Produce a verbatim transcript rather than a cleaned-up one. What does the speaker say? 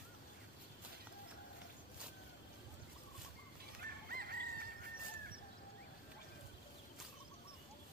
(no speech)